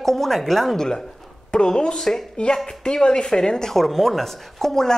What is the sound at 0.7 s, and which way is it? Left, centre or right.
A woman's voice, left.